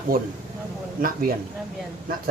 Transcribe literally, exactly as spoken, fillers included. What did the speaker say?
บน ณ บน ณเวียน ณเวียน ณ